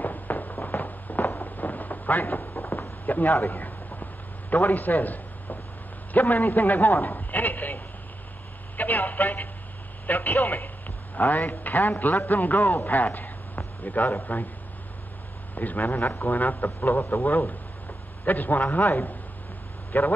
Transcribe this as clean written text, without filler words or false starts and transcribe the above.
Frank, get me out of here. Do what he says. Give them anything they want. Anything. Get me out, Frank. They'll kill me. I can't let them go, Pat. You got it, Frank. These men are not going out to blow up the world. They just want to hide. Get away.